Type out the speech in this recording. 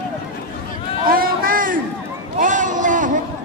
Amin. Allahu.